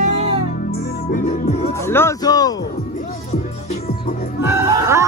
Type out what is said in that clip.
Alonso.